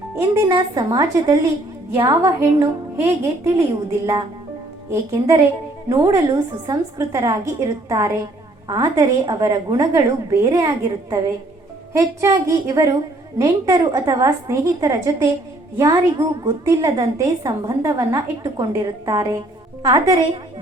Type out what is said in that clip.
ಇಂದಿನ ಸಮಾಜದಲ್ಲಿ ಯಾವ ಹೆಣ್ಣು ಹೇಗೆ ತಿಳಿಯುವುದಿಲ್ಲ. ಏಕೆಂದರೆ ನೋಡಲು ಸುಸಂಸ್ಕೃತರಾಗಿ ಇರುತ್ತಾರೆ, ಆದರೆ ಅವರ ಗುಣಗಳು ಬೇರೆ ಆಗಿರುತ್ತವೆ. ಹೆಚ್ಚಾಗಿ ಇವರು ನೆಂಟರು ಅಥವಾ ಸ್ನೇಹಿತರ ಜೊತೆ ಯಾರಿಗೂ ಗೊತ್ತಿಲ್ಲದಂತೆ ಸಂಬಂಧವನ್ನ ಇಟ್ಟುಕೊಂಡಿರುತ್ತಾರೆ. ಆದರೆ.